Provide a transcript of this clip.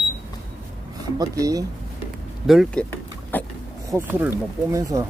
한 바퀴 넓게 호수를 못 보면서.